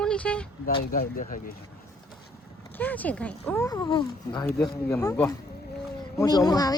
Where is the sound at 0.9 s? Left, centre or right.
Left.